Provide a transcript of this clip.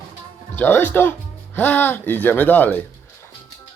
Widziałeś to? Ha, idziemy dalej.